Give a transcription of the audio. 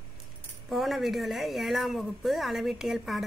போன வீடியோவில் 7ஆம் வகுப்பு அளவீட்டியல் பாட.